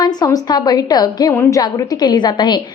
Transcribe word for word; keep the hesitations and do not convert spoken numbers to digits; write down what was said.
संस्था बैठक घेऊन जागृती केली जात आहे.